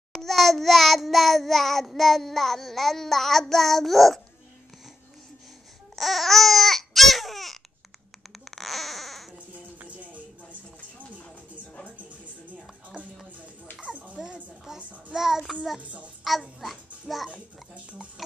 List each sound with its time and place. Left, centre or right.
0.1 s child singing: centre
5.9 s babbling: centre
8.5 s baby cry: centre
9.5 s music: right
13.0 s music: right
14.8 s a child's voice: right
15.1 s a child's voice: centre
15.8 s a child's voice: right
16.3 s child singing: centre
17.3 s a child's voice: right